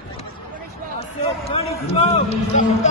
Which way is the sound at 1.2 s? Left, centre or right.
Centre.